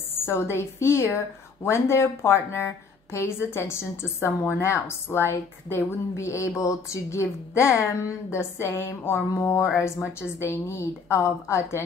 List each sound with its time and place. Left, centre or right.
0.3 s a woman's voice: left